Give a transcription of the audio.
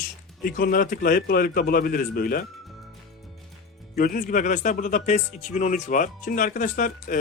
İkonlara tıklayıp kolaylıkla bulabiliriz böyle. Gördüğünüz gibi arkadaşlar, burada da PES 2013 var. Şimdi arkadaşlar,